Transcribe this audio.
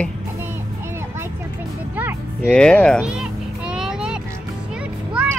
And it lights up in the dark. Yeah. See it? And it shoots water.